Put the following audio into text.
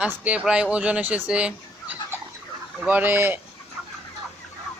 আজকে প্রায় ওজন এসেছে গড়ে।